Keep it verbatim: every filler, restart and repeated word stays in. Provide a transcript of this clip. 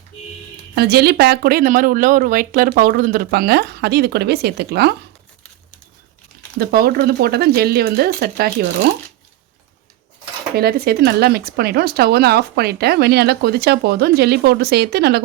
அந்த jelly back கூட இந்த மாதிரி உள்ள ஒரு white colour powder வந்துருப்பாங்க, அதையும் இது கூடவே சேர்த்துக்கலாம். இந்த பவுட்ரு வந்து போட்டால் தான் ஜெல்லி வந்து செட் ஆகி வரும். எல்லாத்தையும் சேர்த்து நல்லா மிக்ஸ் பண்ணிவிட்டோம். ஸ்டவ் வந்து ஆஃப் பண்ணிட்டேன். வெந்நீர் நல்லா கொதிச்சா போதும். ஜெல்லி பவுட்ரு சேர்த்து நல்லா.